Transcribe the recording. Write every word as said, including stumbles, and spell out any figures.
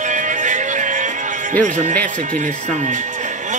There was a message in this song.